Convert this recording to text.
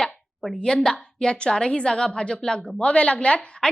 पण यंदा या चारही जागा भाजपला गमवाव्या लागल्यात. आणि